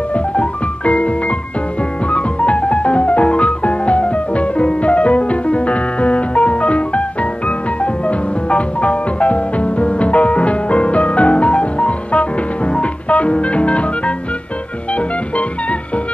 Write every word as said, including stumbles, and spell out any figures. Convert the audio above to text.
(no speech)